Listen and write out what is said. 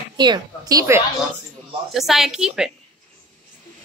Here, keep it. Josiah, keep it.